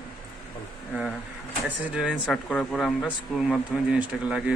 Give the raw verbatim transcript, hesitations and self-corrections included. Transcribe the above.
SSD insert করার পরে আমরা স্ক্রুর মাধ্যমে জিনিসটাকে লাগিয়ে।